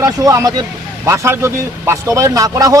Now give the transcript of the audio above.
সহ আমাদের ভাষার যদি বাস্তবায়ন না করা হয়।